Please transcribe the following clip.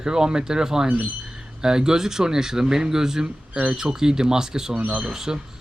10 metrelere falan indim. Gözlük sorunu yaşadım. Benim gözlüğüm çok iyiydi. Maske sorunu daha doğrusu.